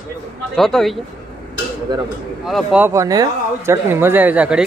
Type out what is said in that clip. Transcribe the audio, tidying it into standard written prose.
જોતો વિજય. હાલો, પફ અને ચટણી, મજા આવી જાય ઘડીક.